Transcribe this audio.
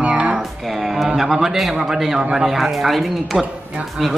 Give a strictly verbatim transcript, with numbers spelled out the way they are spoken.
Oke, nggak apa-apa deh, nggak apa-apa deh, nggak apa-apa deh. Ya. Kali ini ngikut, Ya, ngikut.